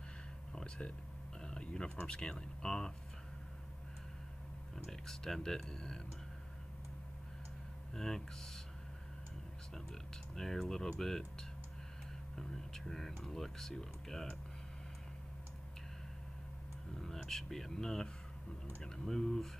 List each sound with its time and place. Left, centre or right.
1.4 s typing: centre
2.0 s speech: centre
5.0 s speech: centre
7.9 s speech: centre
10.3 s speech: centre
12.4 s whispering: centre
13.2 s speech: centre
17.0 s speech: centre